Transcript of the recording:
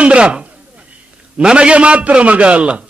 ನನಗೆ ಮಾತ್ರ ಮಗ ಅಲ್ಲ.